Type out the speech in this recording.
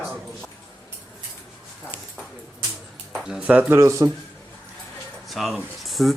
Saatler olsun. Sağ olun. Sizi